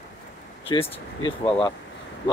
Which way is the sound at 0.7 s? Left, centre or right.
Centre.